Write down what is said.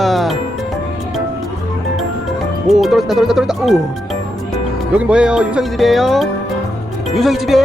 오, 떨어진다, 떨어진다, 떨어진다. 오. 여긴 뭐예요? 윤성이 집이에요? 윤성이 집이에요?